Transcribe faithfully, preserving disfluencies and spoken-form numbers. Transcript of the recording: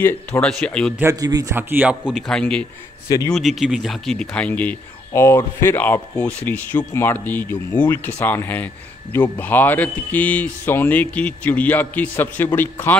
ये थोड़ा सी अयोध्या की भी झांकी आपको दिखाएंगे, सरयू जी की भी झांकी दिखाएंगे और फिर आपको श्री शिव कुमार जी जो मूल किसान हैं, जो भारत की सोने की चिड़िया की सबसे बड़ी खान।